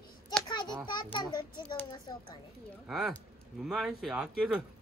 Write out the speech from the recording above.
じゃあ、楓とあったんどっちがうまそうかね。いいよ。あ、うまいし、開ける。